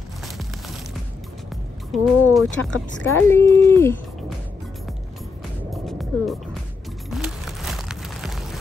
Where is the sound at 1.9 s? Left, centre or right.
Centre.